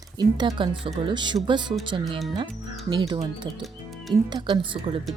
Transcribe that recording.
ಇಂಥ ಕನಸುಗಳು ಶುಭ ಸೂಚನೆಯನ್ನು ನೀಡುವಂಥದ್ದು. ಇಂಥ ಕನಸುಗಳು.